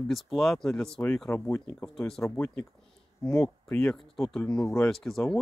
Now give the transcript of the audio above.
Бесплатно для своих работников. То есть работник мог приехать в тот или иной уральский завод.